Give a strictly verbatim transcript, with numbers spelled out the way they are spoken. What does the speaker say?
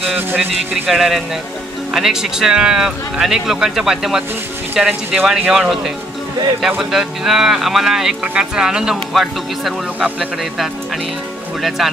खरेदी विक्री करणाऱ्यांना अनेक शिक्षण अनेक लोकांच्या माध्यमातून विचारांची देवाणघेवाण होते. त्या पद्धतीनं आम्हाला एक प्रकारचा आनंद वाटतो की सर्व लोक आपल्याकडे येतात आणि हुरड्याचा.